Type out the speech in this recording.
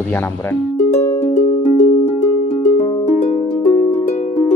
உறுதியாக நம்புகிறேன்.